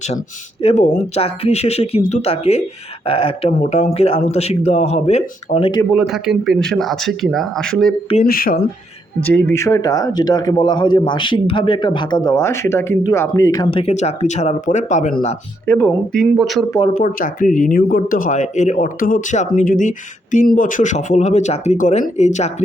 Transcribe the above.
এবং চাকরি শেষে কিন্তু তাকে একটা মোটা অঙ্কের আনুতাসিক দেওয়া হবে। অনেকে বলে থাকেন পেনশন আছে কি না। আসলে পেনশন যেই বিষয়টা, যেটাকে বলা হয় যে মাসিকভাবে একটা ভাতা দেওয়া, সেটা কিন্তু আপনি এখান থেকে চাকরি ছাড়ার পরে পাবেন না। এবং 3 বছর পর পর চাকরি রিনিউ করতে হয়। এর অর্থ হচ্ছে আপনি যদি 3 বছর সফলভাবে চাকরি করেন, এই চাকরি।